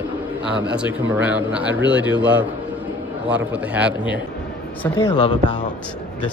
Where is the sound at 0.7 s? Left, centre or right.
Centre.